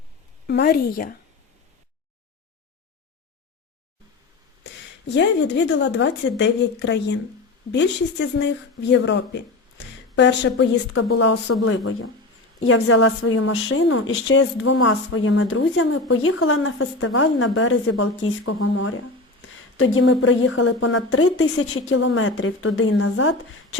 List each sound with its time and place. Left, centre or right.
0.4 s speech: left
4.6 s speech: left
11.6 s a woman's voice: left